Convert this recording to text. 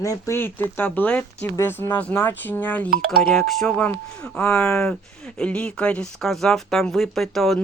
Не пийте таблетки без назначення лікаря. Якщо вам лікар сказав там випити одну.